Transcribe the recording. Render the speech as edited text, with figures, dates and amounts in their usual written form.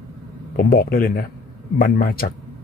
ผมบอกได้เลยนะ มันมาจาก